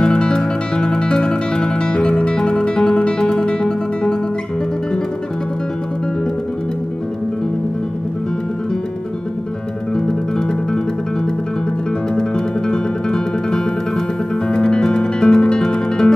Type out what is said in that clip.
(no speech)